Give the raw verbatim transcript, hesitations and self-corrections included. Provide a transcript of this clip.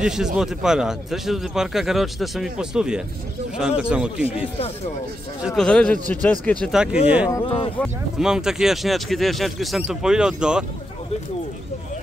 trzydzieści złotych para. czterdzieści złotych parka, karocze te są i po stówie. Słyszałem tak samo, kingi. Wszystko zależy, czy czeskie, czy takie, nie? Tu mam takie jaśniaczki, te jaśniaczki są to po ile od do?